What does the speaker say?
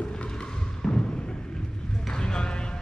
3-9.